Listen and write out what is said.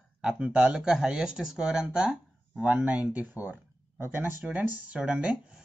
అతని తాలూకా highest score ఎంత? 194. ఓకేనా స్టూడెంట్స్? చూడండి.